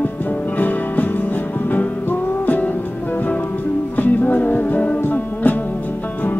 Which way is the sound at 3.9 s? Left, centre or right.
Left.